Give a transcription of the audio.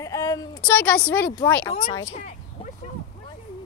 Sorry guys, it's really bright outside.